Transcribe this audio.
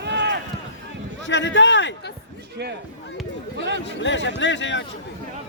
Ще не дай! Ближе, ближе, Янчику.